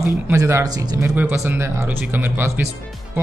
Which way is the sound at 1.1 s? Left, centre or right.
Right.